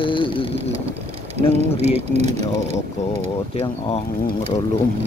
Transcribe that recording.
នឹងរាជនគរទាំងអង្គរលំ។